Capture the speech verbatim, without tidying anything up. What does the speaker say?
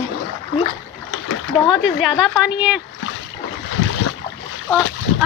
बहुत ही ज़्यादा पानी है। और।